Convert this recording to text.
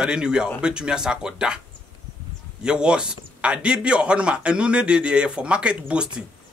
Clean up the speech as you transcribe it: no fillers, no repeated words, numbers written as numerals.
No wie a, wobɛtumi asa akɔda. Yɛwɔ adeɛ bi wɔ hɔnom a ɛno no deɛ yɛ for market boasting.